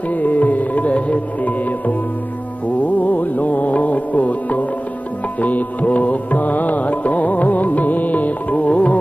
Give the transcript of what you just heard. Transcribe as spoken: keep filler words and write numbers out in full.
रहते हो। फूलों को तो देखो कांटों में। फूल।